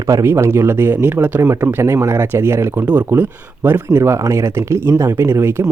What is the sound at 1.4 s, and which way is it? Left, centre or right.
Speech, right.